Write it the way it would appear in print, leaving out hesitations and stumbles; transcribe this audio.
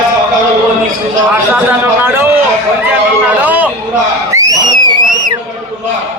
పగ్గాలు కూడా తీసుకుందాం. ప్రసాద్ అన్న ఉన్నాడు, కొంచెం ఉన్నాడు. కూడా మనతో పాటు కూడగట్టుకుందాం.